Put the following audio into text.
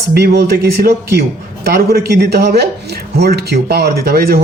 B বলতে কি ছিল? কিউ। তার উপরে কি দিতে হবে? হোল্ড কিউ, পাওয়ার দিতে হবে। এই যে।